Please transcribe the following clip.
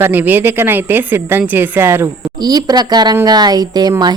నివేదికనైతే సిద్ధం చేశారు. ఈ ప్రకారంగా అయితే.